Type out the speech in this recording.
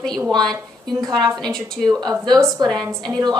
That you want, you can cut off an inch or two of those split ends and it'll